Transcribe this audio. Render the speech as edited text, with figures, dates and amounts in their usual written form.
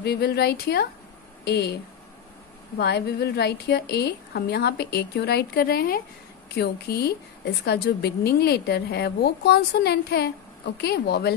We will write here A. Why we will write here A? हम यहाँ पे A क्यों राइट कर रहे हैं? क्योंकि इसका जो बिगनिंग लेटर है वो कॉन्सोनेंट है, ओके, वॉवेल।